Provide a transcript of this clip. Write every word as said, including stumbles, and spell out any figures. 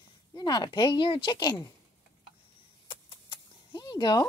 You're not a pig, you're a chicken. Here you go.